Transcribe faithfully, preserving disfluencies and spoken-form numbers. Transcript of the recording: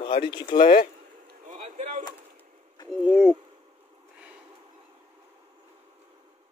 भारी चिखला है। ओ।